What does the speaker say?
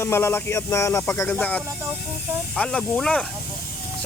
Malalaki at na napakaganda at Laguna daw po, sir. Ah, Laguna. Opo.